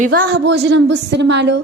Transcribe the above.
వివాహ భోజనంబు సినిమాలో.